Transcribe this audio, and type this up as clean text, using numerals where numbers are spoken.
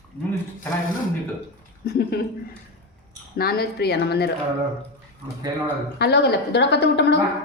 ಚೆನ್ನಾಗಿದೆ, ಮುಗೀತು. Non veg ಪ್ರಿಯ ನಮ್ಮ ಮನೆಯವರು. ಮತ್ತೆ ನೋಡೋದು. ಅಲ್ಲೋಗಲ್ಲ, ದೊಡ್ಡಪ್ಪ ಹತ್ರ ಊಟ ಮಾಡೋ.